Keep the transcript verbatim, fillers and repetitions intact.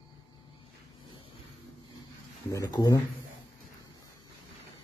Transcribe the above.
بلكونة.